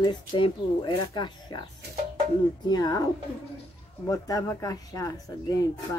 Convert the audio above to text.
Nesse tempo era cachaça, não tinha álcool, botava cachaça dentro.